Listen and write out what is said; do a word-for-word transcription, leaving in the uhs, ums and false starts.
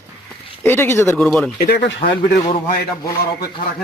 এটা কি জাতের গরু বলেন? এটা একটা সাহেল বিটের গরু ভাই, এটা বলার অপেক্ষা রাখে।